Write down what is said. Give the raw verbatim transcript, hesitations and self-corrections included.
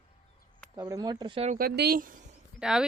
તો આપણે મોટર શરૂ કરી દઈએ. આવી.